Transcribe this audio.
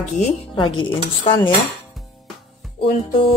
Ragi instan ya. Untuk